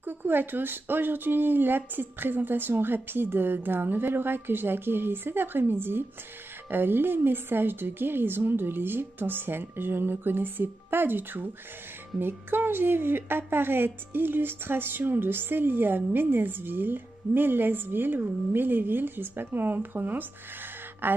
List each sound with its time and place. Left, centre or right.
0.0 s a woman's voice: right